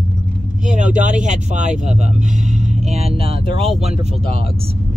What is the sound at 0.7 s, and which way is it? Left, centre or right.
Speech, right.